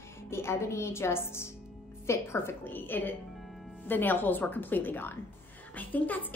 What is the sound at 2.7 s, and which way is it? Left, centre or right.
A woman's voice, left.